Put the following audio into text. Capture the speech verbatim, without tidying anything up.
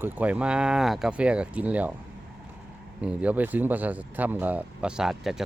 ค่อยๆมากาแฟก็กินแล้ว นี่เดี๋ยวไปถึงปราสาทถ้ำกับปราสาทจะจะ